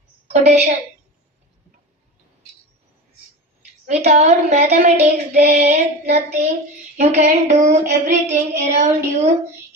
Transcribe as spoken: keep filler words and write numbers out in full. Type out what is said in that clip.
Quotation. Without mathematics, there nothing you can do. Everything around you.